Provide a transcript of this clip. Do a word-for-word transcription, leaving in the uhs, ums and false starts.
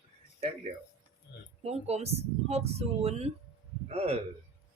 จักเดียว วงกลมหกศูนย์ เออ